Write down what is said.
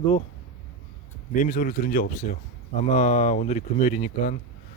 매미 소리를 들은 적 없어요. 아마 오늘이 금요일이니까.